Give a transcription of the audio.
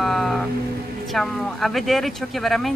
diciamo, a vedere ciò che veramente